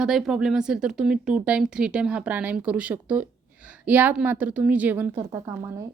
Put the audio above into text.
एखादाही problem असेल तर तुम्ही 2 टाईम 3 टाईम हा प्राणायाम करू शकतो. यात मात्र तुम्ही जेवण करता कामा नये.